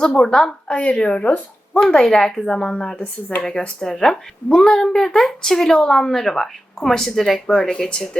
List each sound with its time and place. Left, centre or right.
0.0 s a woman's voice: centre
0.7 s speech: left
2.0 s a woman's voice: centre
3.8 s a woman's voice: centre